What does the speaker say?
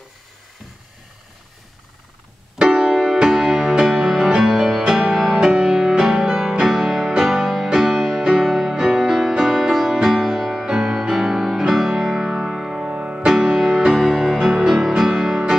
(no speech)